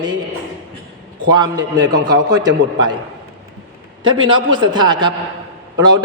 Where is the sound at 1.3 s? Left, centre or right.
Centre.